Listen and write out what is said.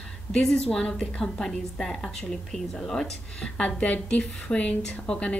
This is one of the companies that actually pays a lot. There are different organizations.